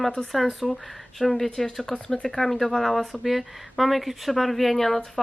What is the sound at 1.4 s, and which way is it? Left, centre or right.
Speech, centre.